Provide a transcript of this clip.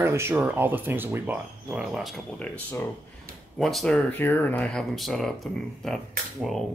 Entirely sure all the things that we bought the last couple of days. So once they're here and I have them set up, then that will